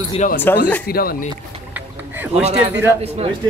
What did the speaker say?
भन्ने, कलेजतिर भन्ने। होस्टेलतिर।